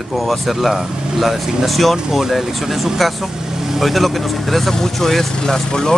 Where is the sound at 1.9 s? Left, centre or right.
Centre.